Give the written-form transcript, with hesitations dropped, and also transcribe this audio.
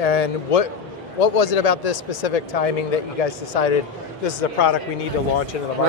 And what was it about this specific timing that you guys decided this is a product we need to launch into the market?